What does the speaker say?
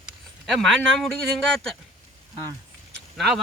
ಏ, ಮಾನ್ ನಮ್ಮ ಹುಡುಗಿದ್ ಹಿಂಗಾತ. ಹಾಂ. ನಾವು.